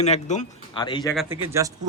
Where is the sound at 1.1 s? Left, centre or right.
Centre.